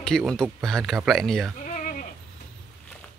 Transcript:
Untuk bahan gaplek ini ya.